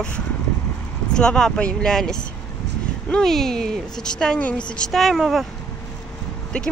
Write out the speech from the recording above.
Слова появлялись. Ну и сочетание несочетаемого. Таким.